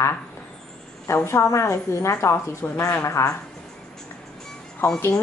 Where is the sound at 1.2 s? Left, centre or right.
Left.